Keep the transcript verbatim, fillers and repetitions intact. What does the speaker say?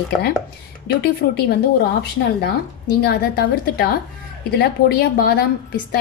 சேர்க்குறேன். Duty Frooti வந்து ஒரு ஆப்ஷனல் தான். நீங்கள் அதை தவிர்த்துட்டா இதில் பொடியாக பாதாம் பிஸ்தா.